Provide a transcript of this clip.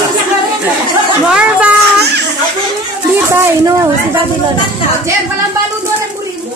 Marva! Di tayo, no. Si Daddy Lola. Jen, walang balo doon ang buri.